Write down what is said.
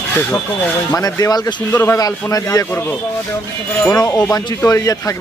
সক্ষম হবো। মানে দেওয়ালকে সুন্দরভাবে আলপনা দিয়ে করব, আমরা দেওয়ালকে সুন্দরভাবে কোনো অবাঞ্ছিত ইয়ে থাকবে।